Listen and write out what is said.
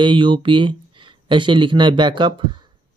ऐसे लिखना है बैकअप।